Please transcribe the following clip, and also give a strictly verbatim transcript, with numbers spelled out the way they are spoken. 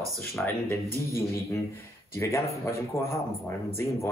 Auszuschneiden, denn diejenigen, die wir gerne von euch im Chor haben wollen und sehen wollen,